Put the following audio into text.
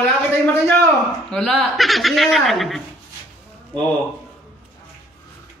Wala kita yung mata nyo. Wala. Kasi yan. Oh.